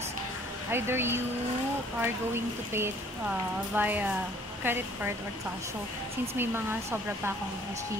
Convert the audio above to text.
Either you are going to pay it via credit card or cash. So, since may mga sobra pa akong SG.